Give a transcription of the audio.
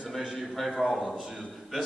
So make sure you pray for all of us. She's the best.